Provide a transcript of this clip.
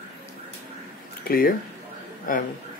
Clear. I'm